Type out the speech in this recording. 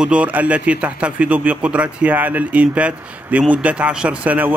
البذور التي تحتفظ بقدرتها على الإنبات لمدة 10 سنوات.